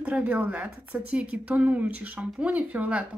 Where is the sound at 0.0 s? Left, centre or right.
Centre.